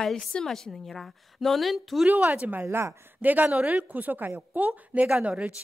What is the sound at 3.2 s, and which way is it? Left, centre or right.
A woman's voice, right.